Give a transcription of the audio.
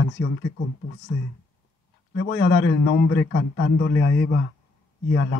Canción que compuse. Le voy a dar el nombre Cantándole a Eva y a la